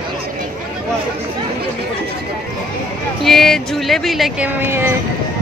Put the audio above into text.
ये झूले भी लगे हुए हैं।